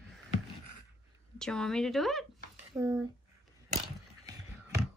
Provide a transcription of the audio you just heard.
Do you want me to do it?